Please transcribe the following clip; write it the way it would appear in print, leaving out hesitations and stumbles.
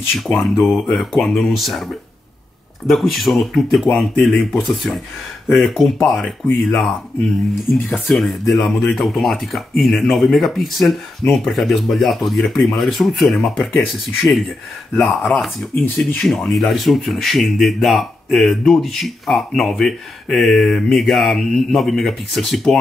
Quando non serve. Da qui ci sono tutte quante le impostazioni. Compare qui la indicazione della modalità automatica in 9 megapixel, non perché abbia sbagliato a dire prima la risoluzione, ma perché se si sceglie la ratio in 16 noni la risoluzione scende da 12 a 9 megapixel. Si può